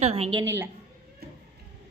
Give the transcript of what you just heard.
ಹಾಗೇನಿಲ್ಲ.